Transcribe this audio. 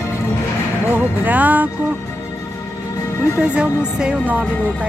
Morro Branco. Muitas eu não sei o nome, não tá?